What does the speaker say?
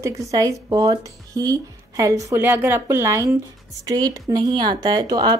Exercise बहुत ही helpful है। अगर आपको लाइन स्ट्रेट नहीं आता है तो आप